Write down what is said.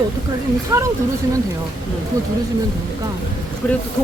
어떡하지? 사랑 두르시면 돼요. 그거 두르시면 되니까. 그리고 또.